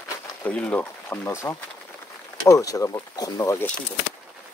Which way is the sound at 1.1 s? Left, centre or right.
Left.